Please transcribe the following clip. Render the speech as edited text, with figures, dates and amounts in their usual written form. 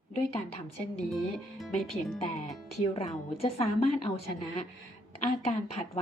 ด้วยการทำเช่นนี้ ไม่เพียงแต่ที่เราจะสามารถเอาชนะ อาการผัด